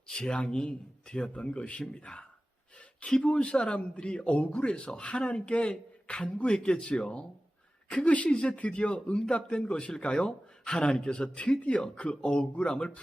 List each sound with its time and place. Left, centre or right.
0.1 s speech: left
2.1 s speech: centre
3.2 s a woman's voice: left